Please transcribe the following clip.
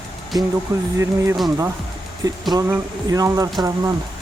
1920 yılında buranın Yunanlar tarafından